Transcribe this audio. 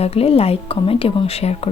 লাগলে like, comment এবং share করবেন।